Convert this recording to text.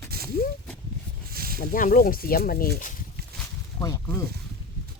มันยามลงเสียมมันนี่ แขวกเลย